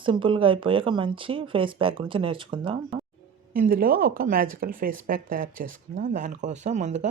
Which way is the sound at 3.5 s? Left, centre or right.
Right.